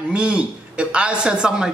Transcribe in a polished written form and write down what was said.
Me, if I said something like